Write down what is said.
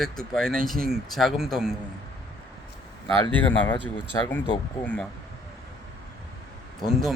프로젝트 파이낸싱 자금도 뭐 난리가 나가지고 자금도 없고 막 돈도.